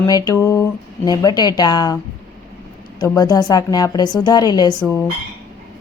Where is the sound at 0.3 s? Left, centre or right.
Centre.